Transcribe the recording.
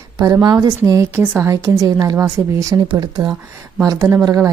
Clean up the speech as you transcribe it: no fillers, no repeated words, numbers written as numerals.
പരമാവധി സ്നേഹിക്കുകയും സഹായിക്കുകയും ചെയ്യുന്ന അയൽവാസിയെ ഭീഷണിപ്പെടുത്തുക, മർദ്ദനമുറകൾ.